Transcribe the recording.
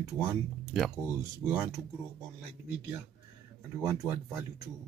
One, because we want to grow online media and we want to add value to